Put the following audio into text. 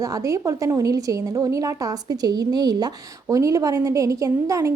അതേപോലെ തന്നെ ഒനിയിൽ ചെയ്യുന്നുണ്ട്. ഒനിയിൽ ആ ടാസ്ക് ചെയ്യുന്നേ ഇല്ല. ഒനിയിൽ പറയുന്നുണ്ട് എനിക്ക് എന്താണെങ്കിലും.